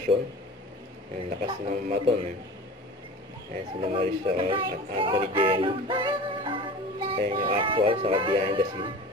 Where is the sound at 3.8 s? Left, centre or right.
Right.